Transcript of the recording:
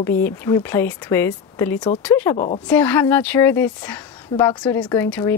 Be replaced with the little Thuja ball. So I'm not sure this boxwood is going to